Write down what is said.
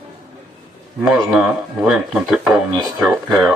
Можна вимкнути повністю.